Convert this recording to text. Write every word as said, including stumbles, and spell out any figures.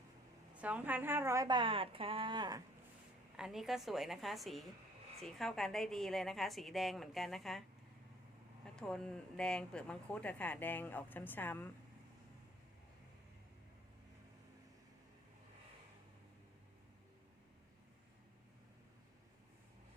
สองพันห้าร้อย บาทค่ะ อันนี้ก็สวยนะคะ สีสีเข้ากันได้ดีเลยนะคะ สีแดงเหมือนกันนะคะ โทนแดงเปลือกมังคุดอะค่ะ แดงออกช้ำๆ